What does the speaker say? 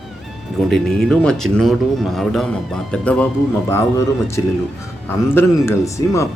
ఎందుకంటే నేను, మా చిన్నోడు, మా ఆవిడ, మా పెద్ద బాబు, మా బావగారు, మా చెల్లెలు అందరం కలిసి మా.